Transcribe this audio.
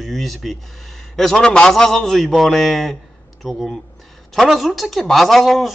U22. 저는 마사 선수 이번에 조금, 저는 솔직히 마사 선수.